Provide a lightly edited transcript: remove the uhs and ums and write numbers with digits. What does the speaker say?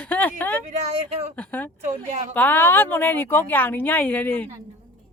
ฉีดก็ไม่ได้แล้ว โซนยาง ป๊าด หม่องใดนี่กกยางนี่ใหญ่แท้นี่ นั่นน่ะมันแม่น